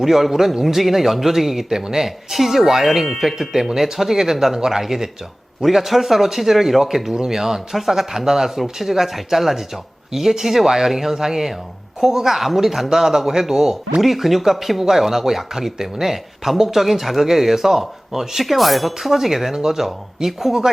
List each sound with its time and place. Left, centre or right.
0.0 s speech: centre
7.1 s speech: right
14.0 s speech: centre